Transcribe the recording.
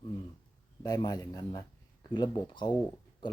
ได้มาอย่างนั้นนะ คือระบบเขา